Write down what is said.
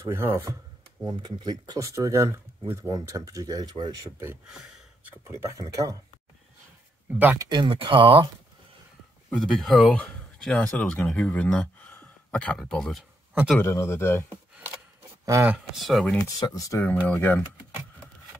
We have one complete cluster again with one temperature gauge where it should be. Let's go put it back in the car. Back in the car with the big hole. Do you know, I said I was going to hoover in there. I can't be bothered. I'll do it another day. So we need to set the steering wheel again.